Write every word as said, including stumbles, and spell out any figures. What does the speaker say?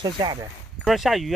车下边，这边下雨。